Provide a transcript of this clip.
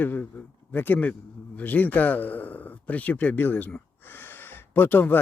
Якими жінка причіплює білизну. Потім.